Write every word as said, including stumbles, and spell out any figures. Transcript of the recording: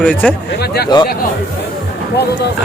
রয়েছে। তো।